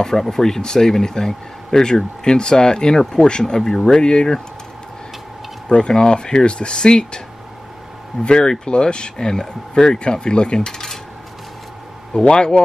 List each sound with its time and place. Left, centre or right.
0.0 s speech: centre; by 4.4 s left
5.7 s speech: left
9.9 s speech: left
12.1 s speech: left